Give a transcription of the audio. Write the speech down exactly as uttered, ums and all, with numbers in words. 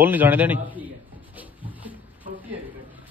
Ball नहीं जाने देनी।